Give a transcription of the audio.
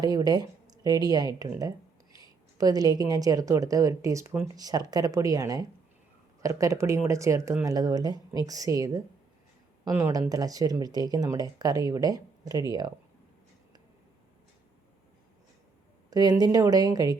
കറി ഇവിടെ റെഡി ആയിട്ടുണ്ട്. ഇപ്പോൾ ഇതിലേക്ക് ഞാൻ ചേർത്ത് കൊടുത്ത 1 ടീസ്പൂൺ ശർക്കരപ്പൊടിയാണ്. ശർക്കരപ്പൊടിയും കൂടെ ചേർത്ത് നല്ലതുപോലെ മിക്സ് ചെയ്ത് ഒന്നുകൂടെ ഒന്ന് തിളച്ച് വരുമ്പോഴത്തേക്ക് നമ്മുടെ കറി ഇവിടെ റെഡിയാവും. ഇത് എന്തിന്റെ കൂടെയും കഴിക്കാം.